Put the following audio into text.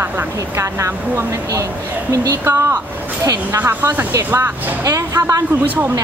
หลังเหตุการณ์น้ำท่วมนั่นเอง มินดี้ก็เห็นนะคะ ข้อสังเกตว่า เอ๊ะ ถ้าบ้านคุณผู้ชมเนี่ย